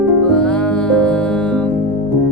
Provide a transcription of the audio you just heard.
Bye.